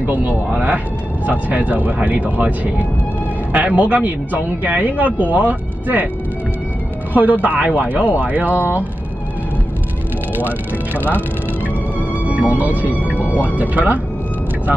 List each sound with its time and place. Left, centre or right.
0.0 s speech: right
7.2 s speech: right
11.0 s speech: right
12.3 s speech: right